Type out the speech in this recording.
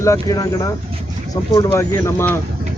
ಜಿಲ್ಲಾ ಕ್ರೀಡಾಂಗಣ ಸಂಪೂರ್ಣವಾಗಿ ನಮ್ಮ.